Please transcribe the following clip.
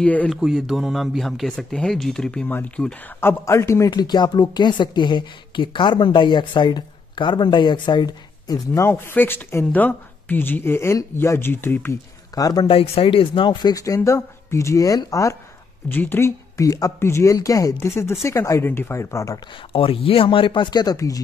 PGAL को ये दोनों नाम भी हम कह सकते हैं G3P molecule. अब अल्टीमेटली क्या आप लोग कह सकते हैं कि carbon dioxide is now fixed in the PGAL या G3P। Carbon dioxide is now fixed in the PGAL और G3P। अब PGL क्या है? This is the second identified product, और ये हमारे पास क्या था?